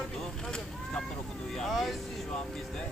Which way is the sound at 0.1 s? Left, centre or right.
Centre.